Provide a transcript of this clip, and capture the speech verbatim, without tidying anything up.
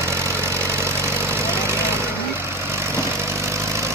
(no speech)